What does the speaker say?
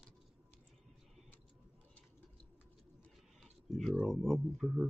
These are all numbered.